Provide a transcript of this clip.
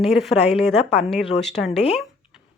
Paneer fry లేదా paneer roast అండి.